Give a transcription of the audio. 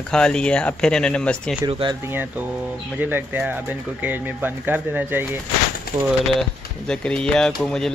खा ली है। अब फिर इन्होंने मस्तियाँ शुरू कर दी हैं, तो मुझे लगता है अब इनको केज में बंद कर देना चाहिए। और ज़करिया को मुझे।